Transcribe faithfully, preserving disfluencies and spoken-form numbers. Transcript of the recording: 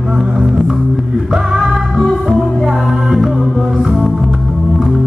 Barco fundiano.